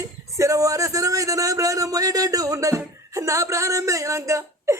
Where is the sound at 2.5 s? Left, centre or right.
Right.